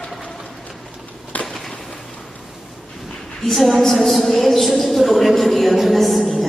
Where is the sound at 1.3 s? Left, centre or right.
Left.